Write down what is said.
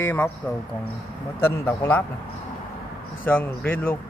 Móc rồi còn mới tinh đầu có láp nè, sơn riêng luôn.